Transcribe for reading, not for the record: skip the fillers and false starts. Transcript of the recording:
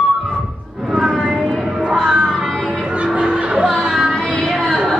Why? Why? Why?